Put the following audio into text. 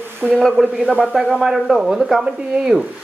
കുഞ്ഞുങ്ങളെ കുളിപ്പിക്കുന്ന ഭർത്താക്കന്മാരുണ്ടോ? ഒന്ന് കമൻറ്റ് ചെയ്യൂ.